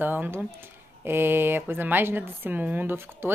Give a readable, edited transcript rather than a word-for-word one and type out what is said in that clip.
É a coisa mais linda desse mundo. Eu fico toda